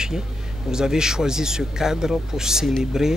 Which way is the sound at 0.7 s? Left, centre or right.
Right.